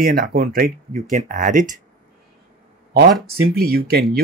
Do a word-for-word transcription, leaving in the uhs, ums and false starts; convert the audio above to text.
An account, right? You can add it, or simply you can use.